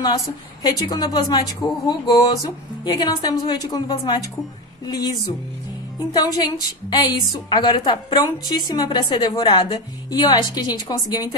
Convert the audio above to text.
Nosso retículo endoplasmático rugoso e aqui nós temos o retículo endoplasmático liso. Então, gente, é isso. Agora tá prontíssima para ser devorada e eu acho que a gente conseguiu entender.